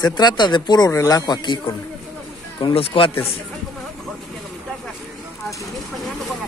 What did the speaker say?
Se trata de puro relajo aquí con los cuates.